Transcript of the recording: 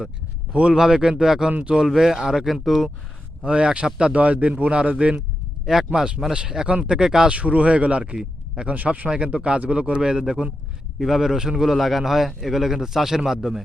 ফুলভাবে কিন্তু এখন চলবে। আরও কিন্তু ওই এক সপ্তাহ, 10 দিন, 15 দিন, এক মাস, মানে এখন থেকে কাজ শুরু হয়ে গেল আর কি। এখন সব সময় কিন্তু কাজগুলো করবে। এদের দেখুন কীভাবে রসুনগুলো লাগানো হয়, এগুলো কিন্তু চাষের মাধ্যমে।